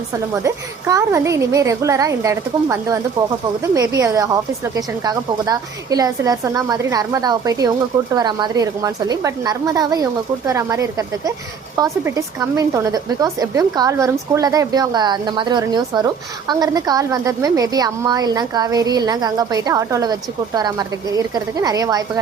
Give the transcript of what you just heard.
சொல்லும்போது கார் வந்து இனிமேல் ரெகுலராக இந்த இடத்துக்கும் வந்து வந்து போக போகுது. மேபி அது ஆஃபீஸ் லொக்கேஷனுக்காக போகுதா, இல்லை சிலர் சொன்ன மாதிரி நர்மதாவை போயிட்டு இவங்க கூட்டு வர மாதிரி இருக்குமான்னு சொல்லி. பட் நர்மதாவை இவங்க கூட்டு வர மாதிரி இருக்கிறதுக்கு பாசிபிலிட்டிஸ் கம்மின்னு தோணுது. Because எப்படியும் கால் வரும், ஸ்கூலில் தான் எப்படியும் அவங்க அந்த மாதிரி ஒரு நியூஸ் வரும். அங்கேருந்து கால் வந்ததுமே மேபி அம்மா இல்லைனா காவேரி இல்லைனா கங்கா போயிட்டு ஆட்டோவில் வச்சு கூட்டு வர மாதிரி இருக்கிறதுக்கு நிறைய வாய்ப்புகள்.